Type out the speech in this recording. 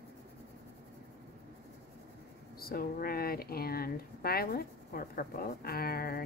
So red and violet or purple are